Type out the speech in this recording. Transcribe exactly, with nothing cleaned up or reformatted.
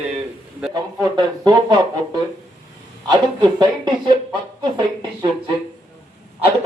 இந்த comforter sofa போட்டு, அதுக்கு சைட் டிஷ் பத்து சைட் டிஷ் வச்சு அதுக்கு.